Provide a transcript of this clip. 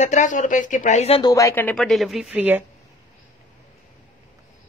1700 रुपए इसके प्राइस है, दो बाय करने पर डिलीवरी फ्री है।